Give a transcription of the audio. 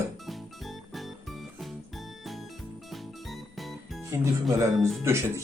Hindi fümelerimizi döşedik.